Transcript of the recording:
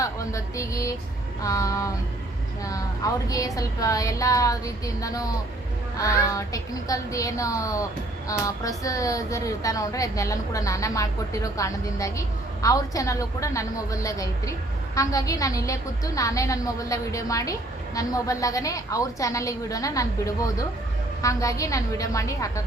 ಒಂದು ಹೊತ್ತಿಗೆ ಅವ್ರಿಗೆ ಸ್ವಲ್ಪ ಎಲ್ಲ ರೀತಿಯಿಂದನೂ ಟೆಕ್ನಿಕಲ್ದು ಏನು ಪ್ರೊಸೀಜರ್ ಇರ್ತಾವೆ ನೋಡ್ರಿ, ಅದನ್ನೆಲ್ಲನೂ ಕೂಡ ನಾನೇ ಮಾಡಿಕೊಟ್ಟಿರೋ ಕಾರಣದಿಂದಾಗಿ ಅವ್ರ ಚಾನಲ್ಲು ಕೂಡ ನನ್ನ ಮೊಬೈಲ್ದಾಗ ಐತ್ರಿ. ಹಾಗಾಗಿ ನಾನು ಇಲ್ಲೇ ಕೂತು ನಾನೇ ನನ್ನ ಮೊಬೈಲ್ದಾಗ ವೀಡಿಯೋ ಮಾಡಿ ನನ್ನ ಮೊಬೈಲ್ದಾಗನೇ ಅವ್ರ ಚಾನಲಿಗೆ ವೀಡಿಯೋನ ನಾನು ಬಿಡ್ಬೋದು. ಹಾಗಾಗಿ ನಾನು ವೀಡಿಯೋ ಮಾಡಿ ಹಾಕಕ್ಕೆ.